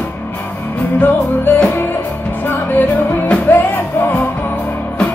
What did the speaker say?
You don't let it time it we've been wrong.